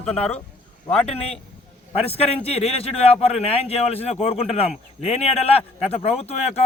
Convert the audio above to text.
వాటిని పరిష్కరించి real estate వ్యాపారులు న్యాయం చేయవలసిందిగా కోరుకుంటున్నాము. లేని ఎడల గత ప్రభుత్వం యొక్క.